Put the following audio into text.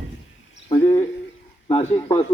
म्हणजे नाशिकपासून.